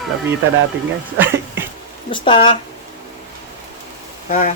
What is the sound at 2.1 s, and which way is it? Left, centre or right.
Speech, centre.